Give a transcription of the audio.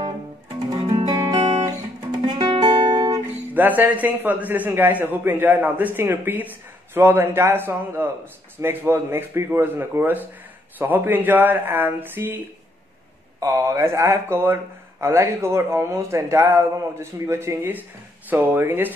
That's everything for this lesson, guys. I hope you enjoyed. Now this thing repeats throughout the entire song, the next verse, next pre-chorus and the chorus. So I hope you enjoyed and see, guys, I likely covered almost the entire album of Justin Bieber Changes. So you can just